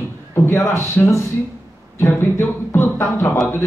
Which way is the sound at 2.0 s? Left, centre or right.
Left.